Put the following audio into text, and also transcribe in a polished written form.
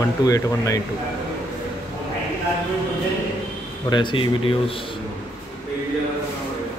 128192। और ऐसी वीडियोस।